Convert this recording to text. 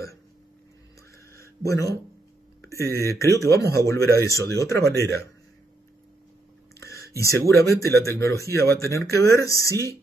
Bueno, creo que vamos a volver a eso de otra manera. Y seguramente la tecnología va a tener que ver si